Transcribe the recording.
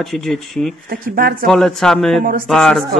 Macie dzieci, Taki bardzo polecamy humorystyczny bardzo.